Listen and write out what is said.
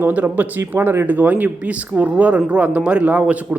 வந்து ரொம்ப சீப்பான ரேட்டுக்கு வாங்கி பீஸ்க்கு 1 ரூபா 2 ரூபா அந்த மாதிரி லாபம் வச்சு.